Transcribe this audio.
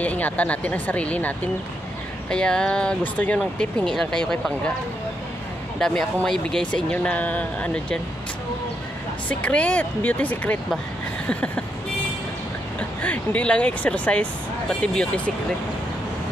Ingatan natin ang sarili natin. Kaya gusto nyo ng tip, hingi lang kayo kay Pangga. Dami akong maibigay sa inyo na ano dyan. Secret! Beauty secret ba? Hindi lang exercise, pati beauty secret.